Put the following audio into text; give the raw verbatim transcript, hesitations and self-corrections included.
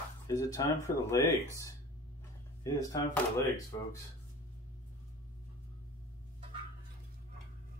Is it time for the legs? It is time for the legs, folks.